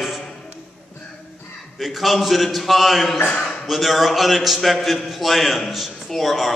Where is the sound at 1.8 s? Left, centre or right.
Centre.